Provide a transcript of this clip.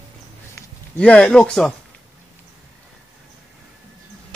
Yeah, it looks so.